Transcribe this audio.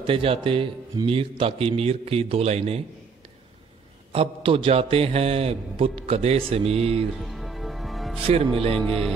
जाते जाते मीर ताकी मीर की दो लाइनें। अब तो जाते हैं बुतकदे से मीर, फिर मिलेंगे।